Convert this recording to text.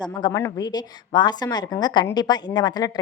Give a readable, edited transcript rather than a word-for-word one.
கம கமன்னு வீடே வாசமாக இருக்குங்க. கண்டிப்பாக இந்த மெத்தடில்.